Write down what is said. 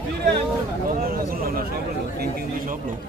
ওজন না, সব লো, তিন সব লো।